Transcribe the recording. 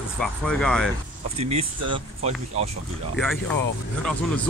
Es war voll geil. Auf die nächste freue ich mich auch schon wieder. Ja, ich auch. Es hat auch so eine